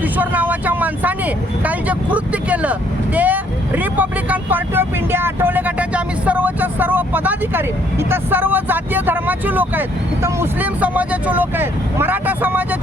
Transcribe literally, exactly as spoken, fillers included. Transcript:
किशोर नावाच्या माणसाने काल जे कृत्य केलं ते Republican party of India Athawale गटाचे आम्ही सर्वच्या सर्व पदाधिकारी, इथं सर्व जातीय धर्माचे लोक आहेत, इथं मुस्लिम समाजाचे लोक आहेत, मराठा समाजाचे.